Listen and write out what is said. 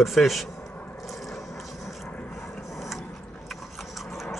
Fish.